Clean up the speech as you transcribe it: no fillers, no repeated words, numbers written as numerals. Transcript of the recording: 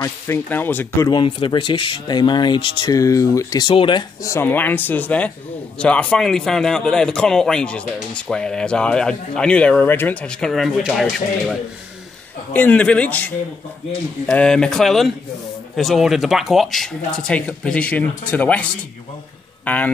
I think that was a good one for the British. They managed to disorder some Lancers there. So I finally found out that they're the Connaught Rangers that are in square there. So I knew they were a regiment, I just couldn't remember which Irish one they were. In the village, McClellan has ordered the Black Watch to take up position to the west. And